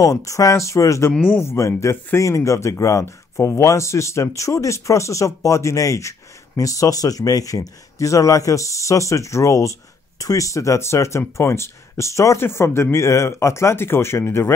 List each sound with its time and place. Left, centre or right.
0.0 s speech: left